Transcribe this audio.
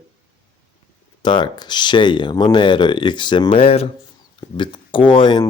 Так, ще є Monero XMR, Bitcoin.